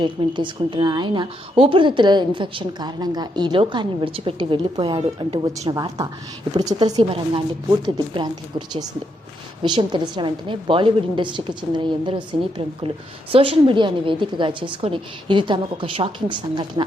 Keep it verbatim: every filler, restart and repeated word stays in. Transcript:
Treatment తీసుకుంటున్న ఆయన ఊపిరితిత్తుల ఇన్ఫెక్షన్ కారణంగా ఈ లోకాన్ని విడిచిపెట్టి వెళ్లిపోయాడు అంటూ వచ్చిన వార్త ఇప్పుడు చిత్రసీమ రంగాన్ని పూర్తి దిగ్భ్రాంతికి గురిచేసింది. విషయం తెలిసిన వెంటనే బాలీవుడ్ ఇండస్ట్రీకి చెందిన ఎందరో సినీ ప్రముఖులు సోషల్ మీడియాని వేదికగా చేసుకుని ఇది తమకు ఒక షాకింగ్ సంఘటన.